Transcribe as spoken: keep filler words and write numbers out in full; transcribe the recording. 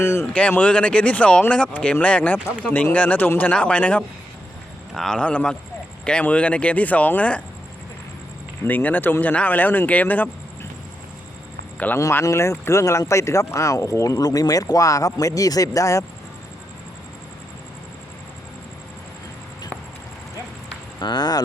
แก้มือกันในเกมที่สองนะครับ เกมแรกนะครับหนิงกับนจุมชนะไปนะครับ เอาแล้วเรามาแก้มือกันในเกมที่สองนะฮะหนิงกับนจุมชนะไปแล้วหนึ่งเกมนะครับ กำลังมันกันเลยเครื่องกำลังติดครับอ้าวโอ้โหลูกนี้เมตรกว่าครับเมตรยี่สิบได้ครับ อ่า